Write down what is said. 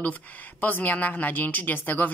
Po zmianach na dzień 30.